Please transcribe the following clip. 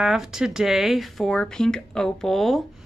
Have today for Pink Opal.